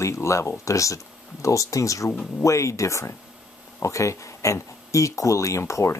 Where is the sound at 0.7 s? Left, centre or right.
Left.